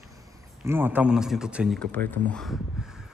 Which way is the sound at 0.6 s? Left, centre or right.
Centre.